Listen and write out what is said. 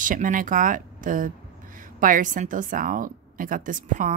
Shipment I got, the buyer sent those out. I got this